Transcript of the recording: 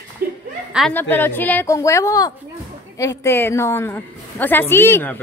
Ah, no, pero chile con huevo, no, no. O sea, sí.